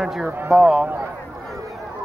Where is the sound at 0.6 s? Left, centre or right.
Centre.